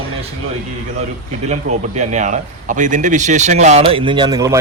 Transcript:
കോമ്പിനേഷനിൽ ഒരുക്കിയിരിക്കുന്ന ഒരു കിടിലം പ്രോപ്പർട്ടി തന്നെയാണ്. അപ്പോൾ ഇതിന്റെ വിശേഷങ്ങളാണ് ഇന്ന് ഞാൻ നിങ്ങളുമായി.